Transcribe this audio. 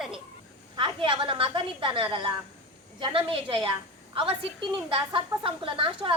ಹಾಗೆ ಅವನ ಮಗನಿದ್ದಾನಲ್ಲ ಜನಮೇಜಯ, ಅವ ಸಿಟ್ಟಿನಿಂದ ಸರ್ಪ ಸಂಕುಲ ನಾಶ.